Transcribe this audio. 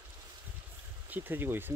짙어지고 있습니다.